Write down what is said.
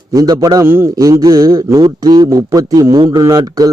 இந்த படம் இங்கு 133 நாட்கள்.